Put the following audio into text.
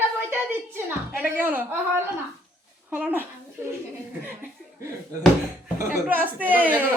বইতে দিচ্ছে না। এটা কি হলো? ও হলো না। হলো না, একটু আস্তে।